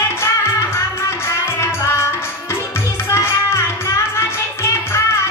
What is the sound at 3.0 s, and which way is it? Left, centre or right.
Music, left.